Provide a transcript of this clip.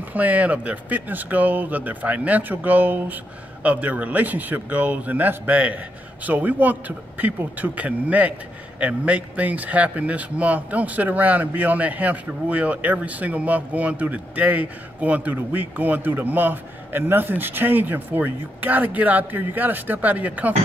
Plan, of their fitness goals, of their financial goals, of their relationship goals, and that's bad. So we want people to connect and make things happen this month. Don't sit around and be on that hamster wheel every single month, going through the day, going through the week, going through the month, and nothing's changing for you. You got to get out there. You got to step out of your comfort.